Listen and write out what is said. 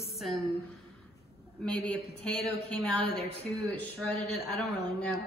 And maybe a potato came out of there too. It shredded it. I don't really know.